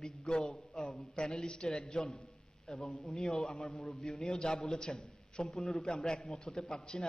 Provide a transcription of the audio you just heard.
বিজ্ঞ প্যানেলিস্টের একজন এবং উনিও আমার মুরব্বী, উনিও যা বলেছেন সম্পূর্ণরূপে আমরা একমত হতে পারছি না।